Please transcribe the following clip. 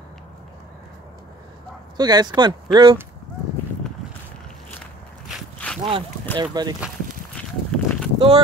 So guys, come on, Roo. Come on, everybody. Thor.